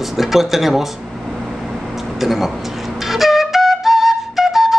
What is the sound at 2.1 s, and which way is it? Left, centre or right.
Speech, centre.